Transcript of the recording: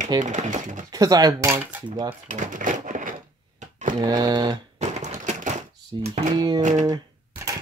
Cable pieces. Because I want to, that's why. Yeah. See here.